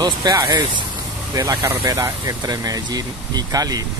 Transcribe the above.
Los peajes de la carretera entre Medellín y Cali.